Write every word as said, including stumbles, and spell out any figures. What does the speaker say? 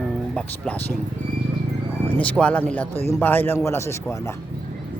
Box flashing. Uh, iniskwala nila to. Yung bahay lang wala sa eskwala.